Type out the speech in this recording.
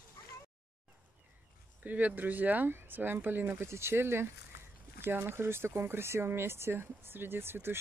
Привет, друзья! С вами Полина Боттичелли. Я нахожусь в таком красивом месте среди цветущих.